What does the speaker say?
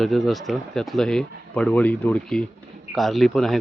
गरजेचं असतं. त्यातलं हे पडवळी, दोडकी, कारली पण आहे.